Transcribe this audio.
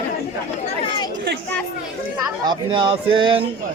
আপনি আছেন।